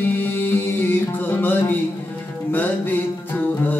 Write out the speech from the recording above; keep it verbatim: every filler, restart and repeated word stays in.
قمري ما بت.